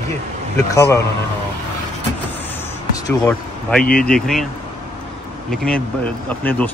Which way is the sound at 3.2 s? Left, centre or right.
Centre.